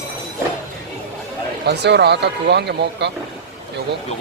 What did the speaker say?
반새우랑 아까 그거 한 개 먹을까? 요거?